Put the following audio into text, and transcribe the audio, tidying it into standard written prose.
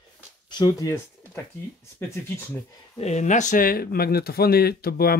Przód jest taki specyficzny. Nasze magnetofony to była